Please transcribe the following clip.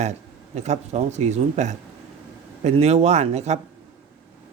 นะครับ2408 เป็นเนื้อว่านนะครับ